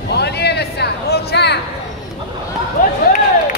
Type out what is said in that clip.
عالیه بسر محکم.